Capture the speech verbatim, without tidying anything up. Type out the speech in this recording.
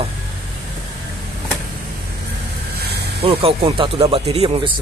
Vou colocar o contato da bateria, vamos ver se